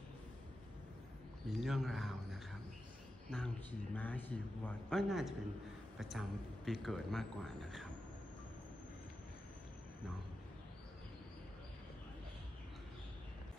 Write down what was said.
มีเรื่องราวนะครับ นั่งขี่ม้าขี่วัวเอ้ยน่าจะเป็นประจำปีเกิดมากกว่านะครับ เนาะ